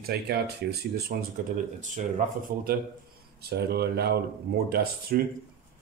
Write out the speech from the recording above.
Take out, you'll see this one's got it's a rougher filter, so it'll allow more dust through.